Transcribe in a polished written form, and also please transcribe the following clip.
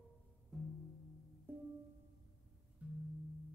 (no speech)